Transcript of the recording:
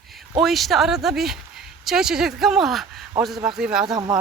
O işte arada bir çay içecektik ama orada da baktığı bir adam var.